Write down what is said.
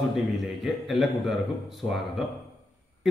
ടിവിയിലേക്ക് എല്ലാ കൂട്ടുകാർക്കും സ്വാഗതം.